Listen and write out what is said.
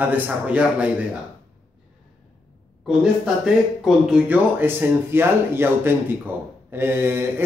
A desarrollar la idea. Conéctate con tu yo esencial y auténtico.